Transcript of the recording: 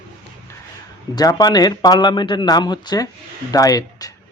জাপানের পার্লামেন্টের নাম হচ্ছে ডায়েট।